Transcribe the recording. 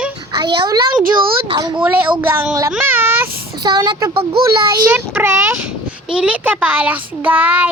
Ayaw lang jud ang gulay ug ang lamas. Usaw na to paggulay. Syempre, dili ta paalas, guys.